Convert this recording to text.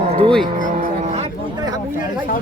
দুই।